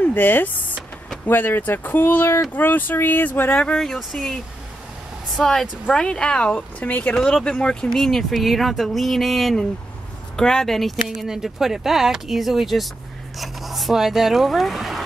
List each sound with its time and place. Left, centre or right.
0.0 s speech: left
3.6 s speech: centre